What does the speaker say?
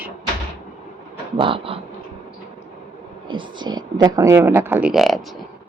বাবা এসছে, দেখানো যাবে না, খালি গায়ে আছে।